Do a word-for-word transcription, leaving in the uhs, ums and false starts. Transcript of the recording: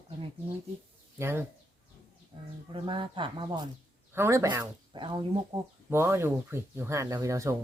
ไปไหนที่นุ้ยติ ยัง เออบ่ได้มาผากมาบ่อน เฮาได้ไปเอา ไปเอาอยู่มกโก บ่อยู่พี่อยู่ห้านเราพี่เราส่ง.